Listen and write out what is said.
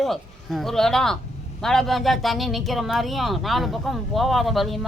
ஒரு இடம் மழை பெஞ்சா தண்ணி நிற்கிற மாதிரியும் நாலு பக்கம் போகாத வழியுமா.